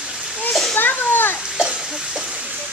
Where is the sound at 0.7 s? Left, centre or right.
Left.